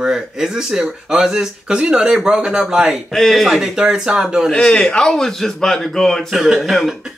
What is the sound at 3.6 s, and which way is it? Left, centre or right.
Speech, centre.